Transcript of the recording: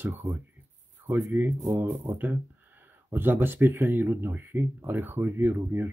Co chodzi? Chodzi o zabezpieczenie ludności, ale chodzi również.